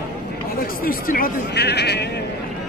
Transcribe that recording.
هذاك 66 عاطي.